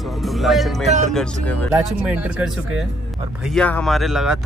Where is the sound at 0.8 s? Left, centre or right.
Right.